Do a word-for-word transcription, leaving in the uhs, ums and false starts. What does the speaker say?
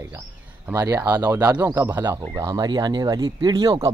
हमारे आल औलादों का भला होगा, हमारी आने वाली पीढ़ियों का।